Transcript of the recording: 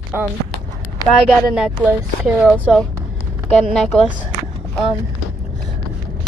I got a necklace. Kara also got a necklace.